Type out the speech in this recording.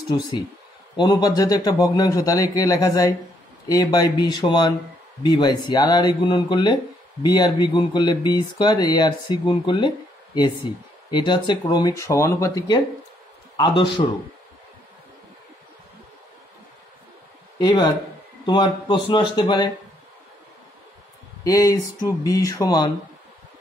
To C. অনুপাত যেহেতু একটা ভগ্নাংশ, তাহলে একে লেখা যায় এ বাই বি সমান B by C. আর আর এ গুণন করলে বি আর বি গুণ করলে বি স্কোয়ার, এ আর সি গুণ করলে এসি। এটা হচ্ছে ক্রমিক সমানুপাতিকের আদর্শ রূপ। এইবার তোমার প্রশ্ন আসতে পারে, এ is to B সমান।